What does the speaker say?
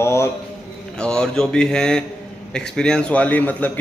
और जो भी हैं एक्सपीरियंस वाली, मतलब।